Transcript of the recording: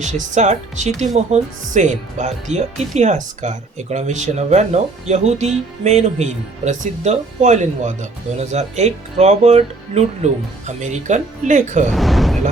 1960 क्षितिमोहन सेन, भारतीय इतिहासकार. 1999 यहुदी मेनुहिन, प्रसिद्ध व्हायोलिन वादक. 2001 रॉबर्ट लुडलुम, अमेरिकन लेखक. आपल्याला.